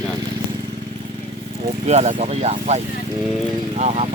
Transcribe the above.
โอบเกลือแล้วก็ไปย่างไฟ เอาหำ